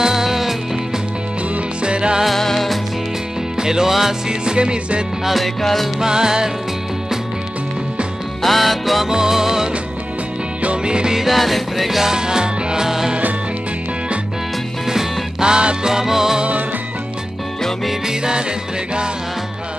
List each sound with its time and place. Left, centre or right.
0.0 s music: centre
1.5 s music: right
2.2 s music: centre
3.5 s music: centre
5.2 s music: centre
5.9 s music: centre
8.4 s music: centre
9.0 s music: centre
10.6 s music: right
11.1 s music: centre
12.1 s music: centre
15.4 s music: right
18.0 s music: centre